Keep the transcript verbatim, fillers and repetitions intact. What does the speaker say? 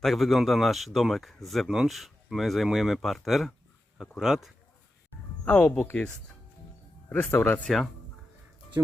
Tak wygląda nasz domek z zewnątrz. My zajmujemy parter akurat. A obok jest restauracja, gdzie